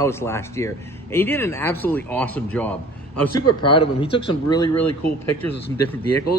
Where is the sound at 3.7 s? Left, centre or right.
Centre.